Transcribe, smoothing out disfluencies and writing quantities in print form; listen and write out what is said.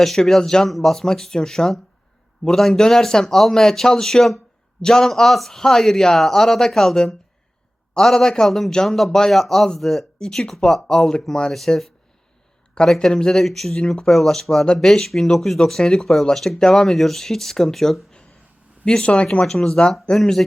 Yaşıyor, biraz can basmak istiyorum şu an. Buradan dönersem almaya çalışıyorum. Canım az. Hayır ya. Arada kaldım. Arada kaldım. Canım da bayağı azdı. 2 kupa aldık maalesef. Karakterimize de 320 kupaya ulaştık bu arada. 5997 kupaya ulaştık. Devam ediyoruz. Hiç sıkıntı yok. Bir sonraki maçımızda önümüzdeki